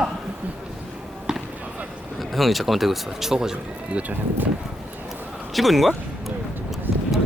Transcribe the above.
형이 잠깐만 대고 있어. 추워가지고 이것 좀 해. 찍고 있는 거야?